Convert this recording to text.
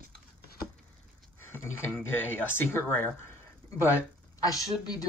You can get a secret rare. But I should be